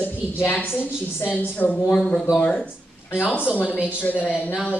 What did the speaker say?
P. Jackson. She sends her warm regards. I also want to make sure that I acknowledge